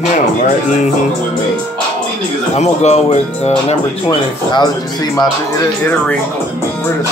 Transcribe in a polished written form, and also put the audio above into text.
Him, right? Mm-hmm. I'm gonna go with number 20. I'll let you see my it'll ring. Where the